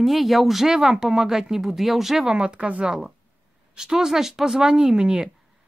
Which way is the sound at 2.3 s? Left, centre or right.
Centre.